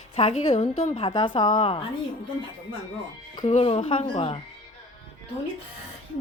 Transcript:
자기가 용돈 받아서 아니, 용돈 받은 거. 그거로 한 거야. 돈이 다.